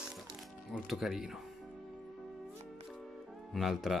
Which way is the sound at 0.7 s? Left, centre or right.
Centre.